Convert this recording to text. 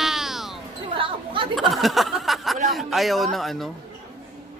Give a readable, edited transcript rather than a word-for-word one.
Wala kang mukha, di ba? Ayaw ng ano.